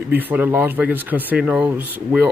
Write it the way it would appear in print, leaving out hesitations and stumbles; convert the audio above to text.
Before the Las Vegas casinos will